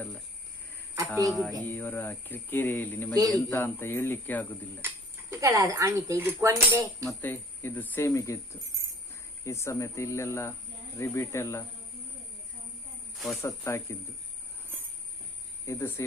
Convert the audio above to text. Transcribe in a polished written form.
ಅಲ್ಲ. ಇವರ ಕಿರಿಕಿರಿಯಲ್ಲಿ ನಿಮಗೆ ಎಂತ ಅಂತ ಹೇಳಲಿಕ್ಕೆ ಆಗುದಿಲ್ಲ. ಈ ಅನಿತ ಇದು ಕೊಂಡೆ. ಮತ್ತೆ ಇದು ಸೇಮಿಗೆ ಇತ್ತು. ಈ ಸಮೇತ ಇಲ್ಲೆಲ್ಲ ರಿಬೀಟ್ ಎಲ್ಲ ಹೊಸತ್ತಾಕಿದ್ದು. ಇದು.